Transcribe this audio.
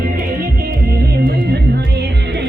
ใจเก๋เหมือนหอยใจ